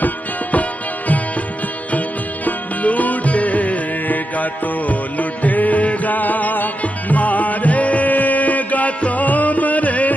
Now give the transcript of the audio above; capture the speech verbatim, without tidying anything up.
लूटेगा तो लुटेगा, मारेगा तो मरेगा।